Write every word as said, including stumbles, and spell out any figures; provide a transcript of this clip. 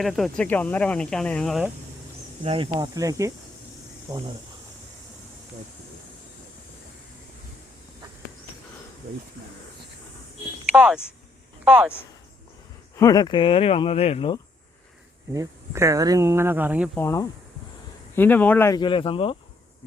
നേരത്ത് ഉച്ചയ്ക്ക് ഒന്നര മണിക്കാണ് ഞങ്ങൾ ഇതാ ഈ ഫോർട്ടിലേക്ക് പോകുന്നത്. Pause. Pause. ഇവിടെ കയറി വന്നതേ ഉള്ളൂ. ഇനി കയറി ഇങ്ങനെ കറങ്ങി പോകണം. ഇതിന്റെ മുകളിലായിരിക്കും അല്ലേ സംഭവം?